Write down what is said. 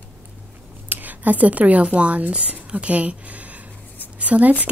That's the Three of Wands. Okay, so let's